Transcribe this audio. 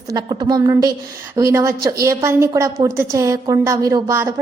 కుటుంబం నుండి వినవచ్చు. ఏ పనిని కూడా పూర్తి చేయకుండా మీరు బాధపడుతున్న.